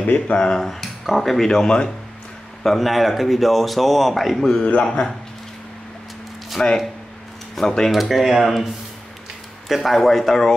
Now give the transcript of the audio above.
Biết là có cái video mới. Và hôm nay là cái video số 75 ha. Đây, đầu tiên là cái tay quay taro.